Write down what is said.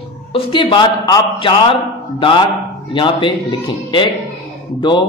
उसके बाद आप 4 डॉट यहाँ पे लिखें, 1 2।